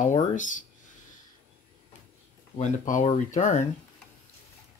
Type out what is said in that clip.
Hours. When the power return,